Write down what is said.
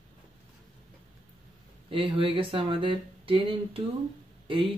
এই হয়ে গেছে আমাদের 10 ইন্টু 8।